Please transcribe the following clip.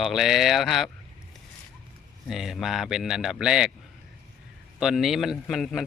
อกแล้วครับ นี่มาเป็นอันดับแรก ต้นนี้มัน